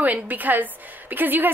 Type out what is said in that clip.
Ruined because you guys